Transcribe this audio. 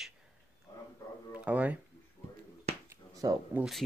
Alright, so we'll see.